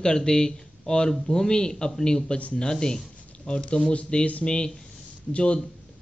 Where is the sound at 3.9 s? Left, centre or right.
Left.